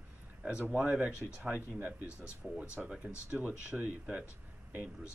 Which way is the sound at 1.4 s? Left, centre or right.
Right.